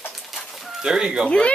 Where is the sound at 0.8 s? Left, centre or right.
Centre.